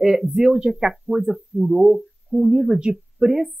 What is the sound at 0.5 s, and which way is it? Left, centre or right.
Speech, centre.